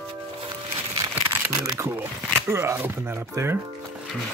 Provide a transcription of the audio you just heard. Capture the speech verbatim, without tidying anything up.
Really cool. Open that up there.